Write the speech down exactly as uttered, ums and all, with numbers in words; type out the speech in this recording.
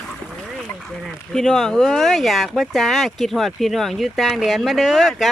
พี่น้องเอ้ยอยากบ่จ้าคิดฮอดพี่น้องอยู่ต่างแดนมาเด้อกลับ